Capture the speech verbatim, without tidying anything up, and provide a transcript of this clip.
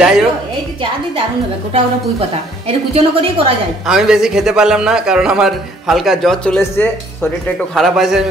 যাই হোক, এই চা দিয়ে দারুণ হবে গোটা গোটা পুঁই পাতা, এটা কুচনো করেই করা যায়। আমি বেশি খেতে পারলাম না, কারণ আমার হালকা জ্বর চলে এসছে, শরীরটা একটু খারাপ আছে। আমি।